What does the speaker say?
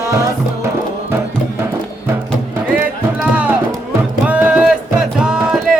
सोबती. हे तुला उद्ध्वस्त झाले.